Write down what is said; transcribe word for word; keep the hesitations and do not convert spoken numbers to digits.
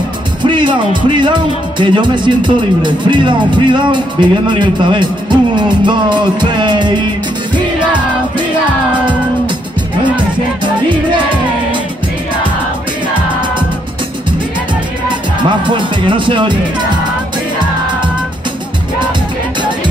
Freedom, freedom, que yo me siento libre. Freedom, freedom, viviendo en libertad. Ve. Un, dos, tres. Freedom, freedom, yo me siento libre. Más fuerte, que no se oye.